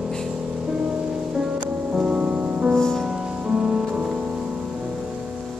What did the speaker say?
(no speech)